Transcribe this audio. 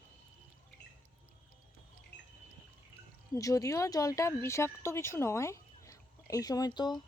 যদিও জলটা বিষাক্ত কিছু নয়, এই সময় তো।